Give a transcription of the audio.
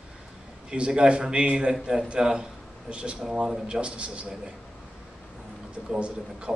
He's a guy for me that there's just been a lot of injustices lately with the goals that have been called.